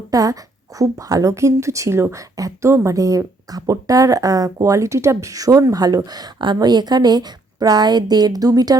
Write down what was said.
খুব ভালো কিন্তু ছিল, এত মানে কাপড়টার কোয়ালিটিটা ভীষণ ভালো। আমি এখানে প্রায় 1.5-2 মিটার।